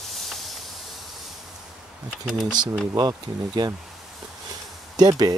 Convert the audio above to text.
I can hear somebody walking again. Debbie.